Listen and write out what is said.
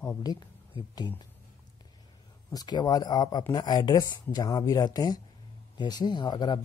/15। उसके बाद आप अपना एड्रेस जहाँ भी रहते हैं, जैसे अगर आप।